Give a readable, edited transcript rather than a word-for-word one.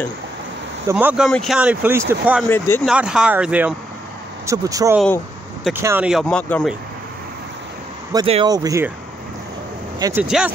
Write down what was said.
The Montgomery County Police Department did not hire them to patrol the county of Montgomery, but they're over here. And to just